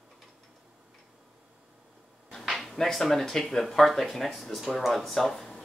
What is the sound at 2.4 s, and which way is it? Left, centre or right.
Speech, centre.